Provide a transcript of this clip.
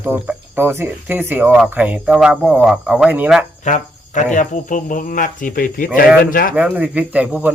ตัวที่สิออกให้แต่ว่าบ่ออกเอาไว้นี่ละ ครับกระเทียผู้ผมมักสิไปผิดใจเพิ่นซะ แม่นสิผิดใจผู้เพิ่น